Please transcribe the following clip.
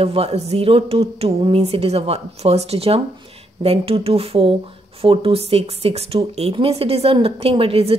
0 to 2 means it is a first jump, then 2 to 4, 4 to 6, 6 to 8 means it is a nothing but it is a